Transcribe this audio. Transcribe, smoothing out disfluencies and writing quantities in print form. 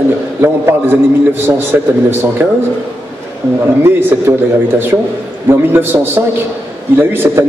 Là, on parle des années 1907 à 1915, où naît cette théorie de la gravitation, mais en 1905, il a eu cette